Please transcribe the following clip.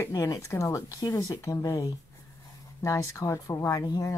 And it's going to look cute as it can be. Nice card for right in here.